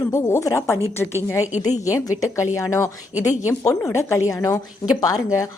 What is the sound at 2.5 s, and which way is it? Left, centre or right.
Speech, left.